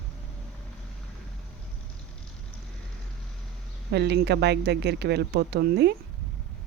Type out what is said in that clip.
వెళ్ళి ఇంకా బైక్ దగ్గరికి వెళ్ళిపోతుంది.